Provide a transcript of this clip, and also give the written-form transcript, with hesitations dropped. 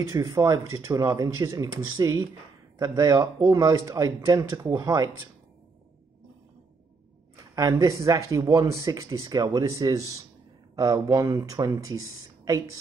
325, which is 2.5 inches, and you can see that they are almost identical height. And this is actually 1/60 scale, well this is 1/28.